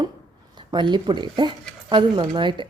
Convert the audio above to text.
മല്ലിപ്പൊടി ഇട്ട് അത് നന്നായിട്ട്.